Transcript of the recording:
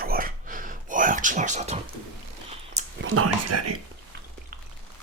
Var. O ayakçılar zaten bundan ilgileniyor.